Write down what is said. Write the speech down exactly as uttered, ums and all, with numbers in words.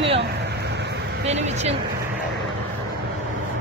Benim için.